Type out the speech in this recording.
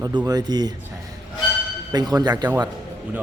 เราดูบนเวที ใช่ เป็นคนจากจังหวัด อุด